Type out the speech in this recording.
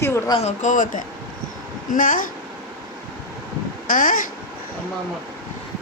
விட்றாங்க கோவத்தை. என்ன? ஆ? ஆமாம் ஆமாம்.